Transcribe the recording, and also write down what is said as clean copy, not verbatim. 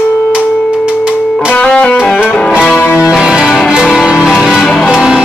(no speech)